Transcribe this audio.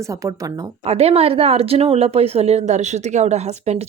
Support பண்ணோம். அதே மாதிரி தான் அர்ஜுனும் உள்ளே போய் சொல்லியிருந்தாரு, ஸ்ருதிகாவோட ஹஸ்பண்ட்.